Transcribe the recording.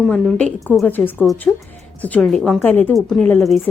మంది ఉంటే ఎక్కువగా చేసుకోవచ్చు. సో చూడండి, వంకాయలు అయితే ఉప్పు నీళ్ళలో వేసి.